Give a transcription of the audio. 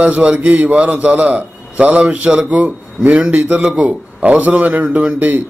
రాశి వారికి ఈ వారం చాలా చాలా విషయాలకు మీ నుండి ఇతరులకు అవసరమైనటువంటి